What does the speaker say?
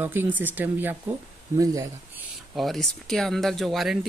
Locking system भी आपको मिल जाएगा। और इसके अंदर जो वारंटी